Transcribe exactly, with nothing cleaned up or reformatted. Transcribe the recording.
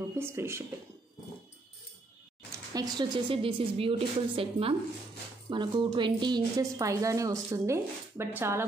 Rupees free shipping. Next వచ్చేసి this is beautiful set ma'am. మనకు twenty inches పైగానే వస్తుంది, బట్ చాలా.